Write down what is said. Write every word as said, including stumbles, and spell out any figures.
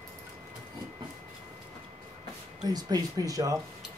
Peace, peace, peace, y'all.